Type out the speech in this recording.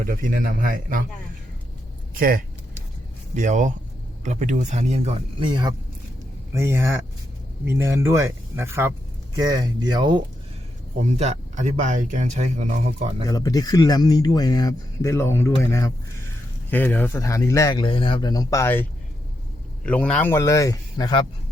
เดี๋ยวพี่แนะนำให้เนาะ ได้ โอเค เดี๋ยวเราไปดูสถานีกันก่อน นี่ครับ นี่ฮะ มีเนินด้วยนะครับโอเค เดี๋ยวผมจะอธิบายการใช้ของน้องเขาก่อนนะ เดี๋ยวเราไปได้ขึ้นแรมป์นี้ด้วยนะครับ ได้ลองด้วยนะครับ โอเค เดี๋ยวสถานีแรกเลยนะครับ เดี๋ยวน้องปายลงน้ำก่อนเลยนะครับ